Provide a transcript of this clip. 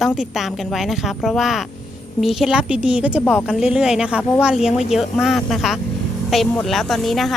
ต้องติดตามกันไว้นะคะ เพราะว่ามีเคล็ดลับดีๆ ก็จะบอกกันเรื่อยๆนะคะ เพราะว่าเลี้ยงไว้เยอะมากนะคะ เต็มหมดแล้วตอนนี้นะคะ